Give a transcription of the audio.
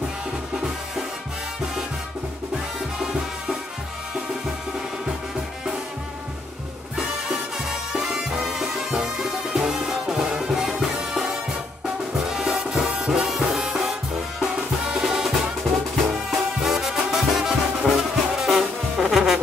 (no speech)